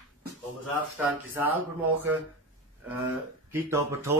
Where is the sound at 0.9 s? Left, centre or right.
Centre.